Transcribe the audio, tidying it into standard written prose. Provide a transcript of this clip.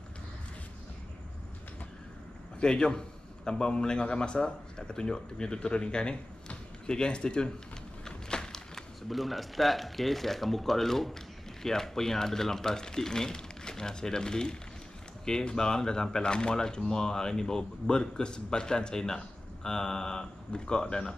Okey, jom. Tanpa melengahkan masa, saya akan tunjuk dia punya tutorial ringkas ni. Okey geng, stay tune. Sebelum nak start, okey, saya akan buka dulu, okey, apa yang ada dalam plastik ni yang saya dah beli. Okey, barang dah sampai lama lah, cuma hari ni baru berkesempatan saya nak buka dan nak